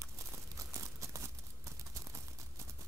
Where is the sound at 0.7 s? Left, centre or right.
Right.